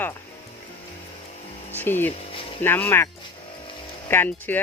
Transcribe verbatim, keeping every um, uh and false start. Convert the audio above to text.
ฉีดน้ำหมัก กันเชื้อ